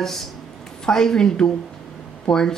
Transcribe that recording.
5 into 0.